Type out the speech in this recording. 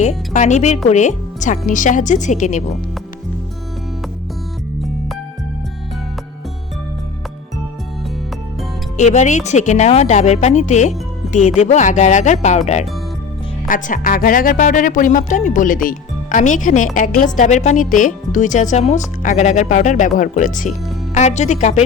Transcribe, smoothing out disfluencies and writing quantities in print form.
পানি বের করে ছাঁকনির সাহায্যে ছেঁকে নেব। এবার এই ছেঁকে নেওয়া ডাবের পানিতে দিয়ে দেব agar agar powder. আচ্ছা, আগার আগার পাউডারের পরিমাপটা আমি বলে দেই। আমি এখানে 1 গ্লাস ডাবের পানিতে 2 চা চামচ agar agar powder ব্যবহার করেছি। আর যদি কাপের